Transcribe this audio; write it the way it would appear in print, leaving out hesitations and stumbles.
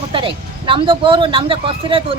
ಕೊಡ್ತಾರೆ. ನಮ್ಮದು ಬೋರು, ನಮ್ಮದು ಕೊರ್ಸಿರೋದು.